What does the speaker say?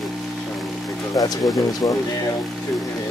That's working as well.